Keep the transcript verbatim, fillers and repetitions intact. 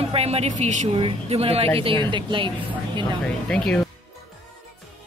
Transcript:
Primary fissure, di mo na makikita yung declive. Yun lang. Okay, thank you.